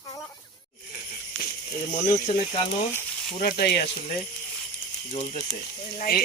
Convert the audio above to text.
এই মনে হচ্ছে না কালো, পুরাটাই আসলে জ্বলতেছে।